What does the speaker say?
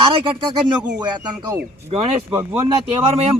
તારે કટકા કરી નાખવું હોય, આ તને કહું. ગણેશ ભગવાનના તહેવારમાં એમ.